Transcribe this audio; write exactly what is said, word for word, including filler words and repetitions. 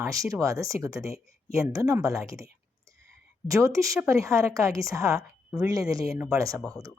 ಆಶೀರ್ವಾದ ಸಿಗುತ್ತದೆ ಎಂದು ನಂಬಲಾಗಿದೆ. ಜ್ಯೋತಿಷ್ಯ ಪರಿಹಾರಕ್ಕಾಗಿ ಸಹ ವೀಳ್ಯದೆಲೆಯನ್ನು ಬಳಸಬಹುದು.